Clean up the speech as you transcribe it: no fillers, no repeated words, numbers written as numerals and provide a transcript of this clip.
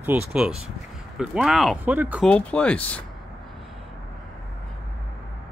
Pool's closed. But wow, what a cool place.